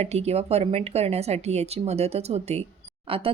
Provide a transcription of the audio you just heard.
किंवा फर्मेंट करण्यासाठी याची मदतच होते. आता.